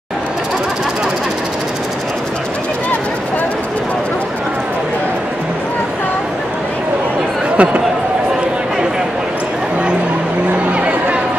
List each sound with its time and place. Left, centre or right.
7.5 s speech: right